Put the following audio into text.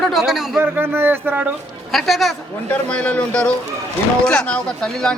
టోకనే ఉంది. ఎవరికన్నా చేస్తాడు. కరెక్టే కదా సార్? ఒంటరి మహిళలు ఉంటారు. ఈమె కూడా నా ఒక తల్లి లాంటి.